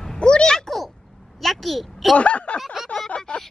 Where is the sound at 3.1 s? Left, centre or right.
Left.